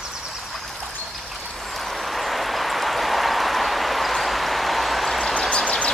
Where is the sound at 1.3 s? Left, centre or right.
Centre.